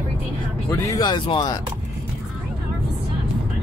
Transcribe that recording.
What do you guys want?